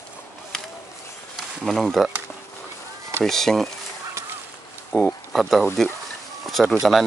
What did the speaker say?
ꯃꯅꯨꯡꯗ ꯑꯩꯈꯣꯏ ꯁꯤꯡ, ꯎ, ꯐꯠꯇ ꯍꯥꯎꯗꯤ ꯆꯔꯨ ꯆꯅꯥꯏ꯫